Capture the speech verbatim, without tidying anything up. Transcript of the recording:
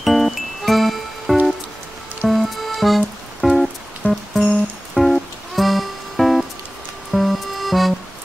(no speech)